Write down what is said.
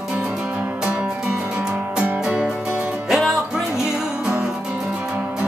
And I'll bring you.